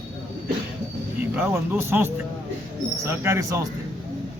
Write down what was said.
ಈಗ ಒಂದು ಸಂಸ್ಥೆ, ಸಹಕಾರಿ ಸಂಸ್ಥೆ.